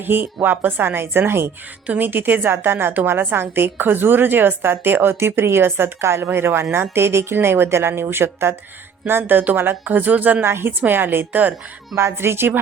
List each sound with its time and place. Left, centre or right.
0.0 s a woman's voice: right
10.4 s a woman's voice: right
11.3 s speech: right
11.9 s speech: right